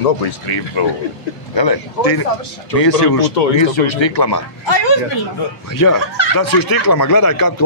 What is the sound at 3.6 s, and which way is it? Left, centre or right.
Speech, left.